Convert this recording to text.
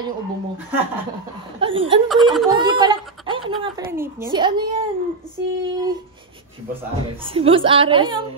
Yung ubo mo. Ano ba yan? Ang pogi pala. Ay, ano nga pala name niya? Si ano yan? Si Boss Ares. Si Boss Ares. Ay, ang